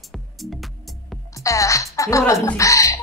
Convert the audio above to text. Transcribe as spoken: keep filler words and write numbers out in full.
آه. ايوا راه بنتي.